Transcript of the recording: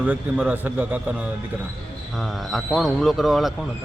વ્યક્તિ મારા સગા કાકાના દીકરા. હા, આ કોણ હુમલો કરવાવાળા કોણ હતા?